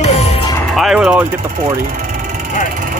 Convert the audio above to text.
I would always get the 40. All right.